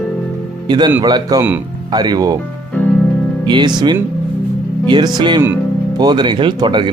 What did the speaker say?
இதன் விளக்கம் அறிவோம். இயேசுவின் எருசலேம் போதனைகள் தொடர்கின்றன.